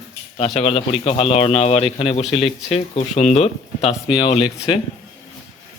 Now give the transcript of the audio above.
তো আশা করা যায় পরীক্ষা ভালো। অর্ণা আবার এখানে বসে লিখছে, খুব সুন্দর। তাসমিয়াও লিখছে।